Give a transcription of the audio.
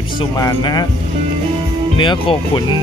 สุมานนะฮะ เนื้อโคขุน